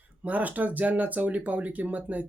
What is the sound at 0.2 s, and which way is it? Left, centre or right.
Speech, right.